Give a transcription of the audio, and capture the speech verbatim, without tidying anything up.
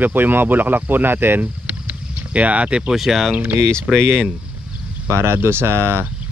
Po yung mga bulaklak po natin. Kaya ate po siyang i-sprayin para do sa.